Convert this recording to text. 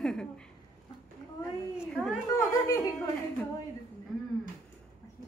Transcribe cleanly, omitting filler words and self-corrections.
かわいい。かわいい。これかわいいですね。うん。